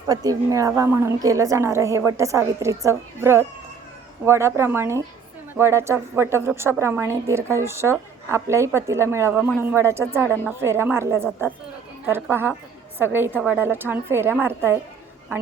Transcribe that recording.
पती मिळावा म्हणून केलं जाणारं हे वटसावित्रीचं व्रत. वडाप्रमाणे, वडाच्या वटवृक्षाप्रमाणे दीर्घायुष्य आपल्याही पतीला मिळावं म्हणून वडाच्याच झाडांना फेऱ्या मारल्या जातात. तर पहा, सगळे इथं वडाला छान फेऱ्या मारतायत. आणि.